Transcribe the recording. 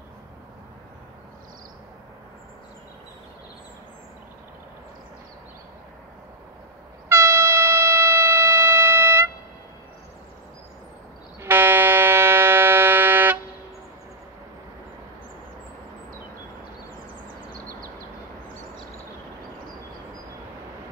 (no speech)